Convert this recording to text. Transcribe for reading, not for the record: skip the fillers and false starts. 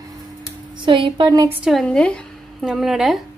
so இப்போ next வந்து நம்மளோட